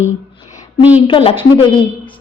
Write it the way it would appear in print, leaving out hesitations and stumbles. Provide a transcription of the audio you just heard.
మీ ఇంట్లో లక్ష్మీదేవి